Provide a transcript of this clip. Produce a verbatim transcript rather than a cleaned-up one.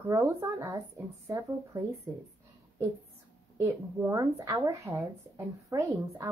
Grows on us in several places. It's, it warms our heads and frames our